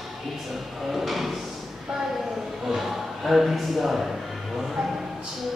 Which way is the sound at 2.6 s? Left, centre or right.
Centre.